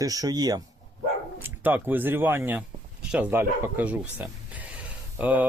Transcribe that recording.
Те, що є. Так, визрівання. Зараз далі покажу все.